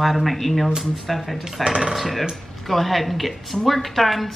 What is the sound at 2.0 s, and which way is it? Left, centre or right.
Speech, centre.